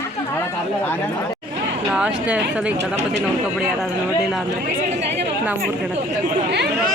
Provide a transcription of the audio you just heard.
Last ಸಲ ಗಣಪತಿ ನೋಡ್ಕೊಬಿಡಿ ಯಾರಾದ್ರು ನೋಡಲಿಲ್ಲ ಅಂದರೆ. ನಮ್ಮೂರು ಗಣಪತಿ.